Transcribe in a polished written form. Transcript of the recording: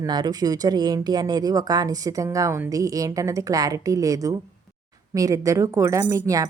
Future ఏంటి అనేది ఒక అనిశ్చితంగా ఉంది. ఏంటన్నది క్లారిటీ లేదు. మీరిద్దరూ కూడా మీ జ్ఞాప.